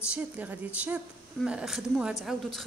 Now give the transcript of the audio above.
تشيط اللي غادي تشيط، خدموها، تعاودوا.